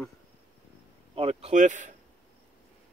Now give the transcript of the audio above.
On a cliff.